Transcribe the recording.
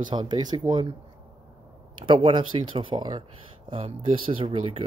Amazon Basic one. But what I've seen so far, this is a really good.